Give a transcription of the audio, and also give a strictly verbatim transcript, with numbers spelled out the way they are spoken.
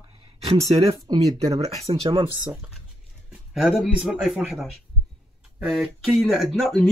خمسة آلاف ومية درهم، راه أحسن ثمن في السوق. هذا بالنسبة للايفون حداش. آه كاين عندنا.